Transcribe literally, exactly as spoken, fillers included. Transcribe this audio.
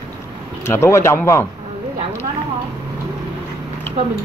Là tuốt ở trong phải không? Ừ, cái gạo của nó nó ngon. Thôi mình.